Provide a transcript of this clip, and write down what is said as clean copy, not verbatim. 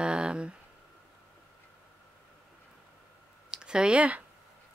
So yeah.